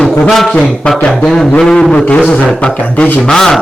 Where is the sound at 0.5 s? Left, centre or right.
Centre.